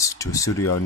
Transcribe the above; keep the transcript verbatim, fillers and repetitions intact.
To pseudonym.